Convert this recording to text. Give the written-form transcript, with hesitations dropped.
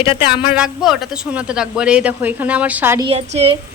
এটাতে আমার রাখবো, ওটাতে সোনাতে রাখবো। আর এই দেখো এখানে আমার শাড়ি আছে।